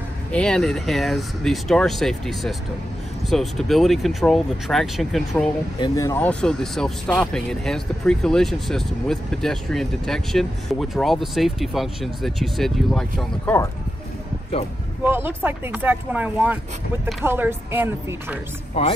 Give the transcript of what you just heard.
And it has the star safety system. So stability control, the traction control, and then also the self-stopping. It has the precollision system with pedestrian detection, which are all the safety functions that you said you liked on the car. So, well, it looks like the exact one I want with the colors and the features. All right.